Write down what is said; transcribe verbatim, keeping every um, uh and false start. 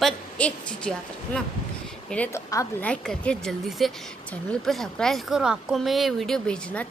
पर एक चीज़ याद रखना मेरे, तो आप लाइक करके जल्दी से चैनल पर सब्सक्राइब करो। आपको मैं ये वीडियो भेजना।